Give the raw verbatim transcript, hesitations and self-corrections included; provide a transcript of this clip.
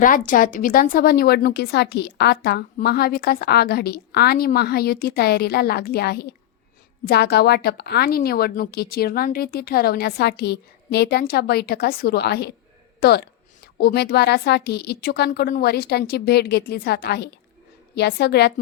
राज्यात विधानसभा निवडणुकीसाठी आता महाविकास आघाडी आणि महायुती तयारीला लागली आहे. जागा वाटप आणि निवडणुकीची रणनीती ठरवण्यासाठी नेत्यांच्या बैठका सुरू आहेत. तर उमेदवारासाठी इच्छुकांकडून वरिष्ठांची भेट घेतली जात आहे. या सगळ्यात.